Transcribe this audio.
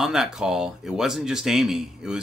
On that call, it wasn't just Amy, it was